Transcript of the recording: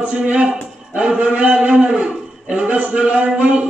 500,000 ريال يمني. القصد الأول.